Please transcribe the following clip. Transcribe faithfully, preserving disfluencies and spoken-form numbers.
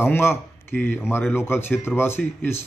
चाहूँगा कि हमारे लोकल क्षेत्रवासी इस।